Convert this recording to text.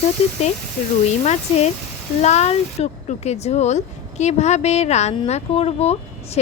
পদ্ধতিতে রুই মাছের লাল টুকটুকে ঝোল কিভাবে রান্না করব।